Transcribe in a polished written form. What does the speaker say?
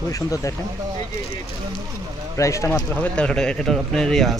খুবই সুন্দর দেখেন, প্রাইসটা মাত্র হবে 1300 টাকা। এটা আপনার।